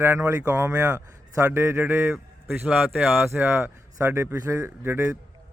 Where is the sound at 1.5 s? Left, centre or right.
Right.